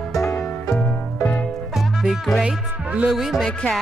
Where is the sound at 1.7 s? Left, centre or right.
Centre.